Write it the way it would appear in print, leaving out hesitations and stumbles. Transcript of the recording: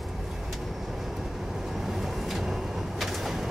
(no speech)